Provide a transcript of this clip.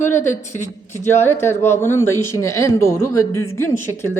Göre de ticaret erbabının da işini en doğru ve düzgün şekilde.